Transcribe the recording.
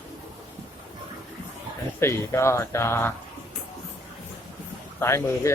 ชั้น 4ก็จะ ซ้ายมือก็